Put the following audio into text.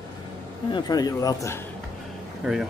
Yeah, I'm trying to get it without the, there we go.